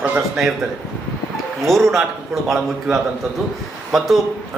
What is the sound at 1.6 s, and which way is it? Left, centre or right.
A man's voice, centre.